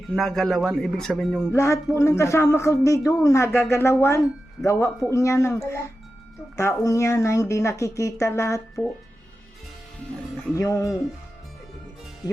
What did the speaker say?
Nagalawan, ibig sabihin yung Lahat po ng kasama ko dito, nagagalawan. Gawa po niya ng taong niya na hindi nakikita lahat po. Yung